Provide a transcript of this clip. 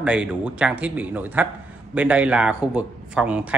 Đầy đủ trang thiết bị nội thất. Bên đây là khu vực phòng thay.